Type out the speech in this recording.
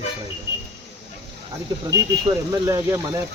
ಇದೆ. ಅದಕ್ಕೆ ಪ್ರದೀಪ್ ಈಶ್ವರ್ MLAಗೆ ಮನೆ.